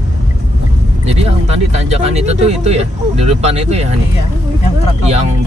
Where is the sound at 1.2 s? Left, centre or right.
Centre.